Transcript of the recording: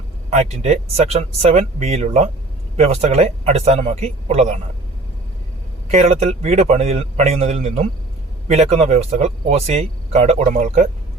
ആക്ടിന്റെ section 7Bയിലുള്ള വ്യവസ്ഥകളെ അടിസ്ഥാനമാക്കി ഉള്ളതാണ്. കേരളത്തിൽ വീട് പണിയുന്നതിൽ നിന്നും വിലക്കുന്ന വ്യവസ്ഥകൾ OCI card ഉടമകൾക്ക്.